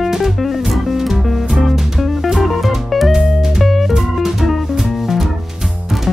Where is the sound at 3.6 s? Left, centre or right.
Centre.